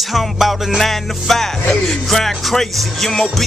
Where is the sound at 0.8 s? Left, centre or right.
Centre.